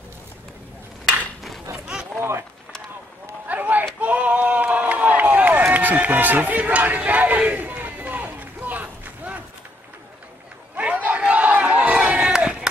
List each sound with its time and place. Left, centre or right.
3.4 s run: right
4.0 s a sound: right
10.8 s crowd: right